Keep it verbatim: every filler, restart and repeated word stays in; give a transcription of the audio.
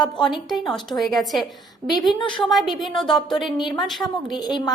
অনেকটাই নষ্ট হয়ে গেছে। বিভিন্ন সময় বিভিন্ন দপ্তরের নির্মাণ সামগ্রী এই।